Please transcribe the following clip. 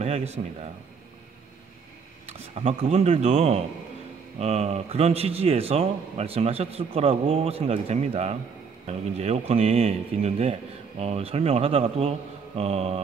해야겠습니다. 아마 그분들도 그런 취지에서 말씀을 하셨을 거라고 생각이 됩니다. 여기 이제 에어컨이 이렇게 있는데 설명을 하다가 또